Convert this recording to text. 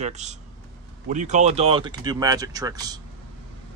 Tricks. What do you call a dog that can do magic tricks?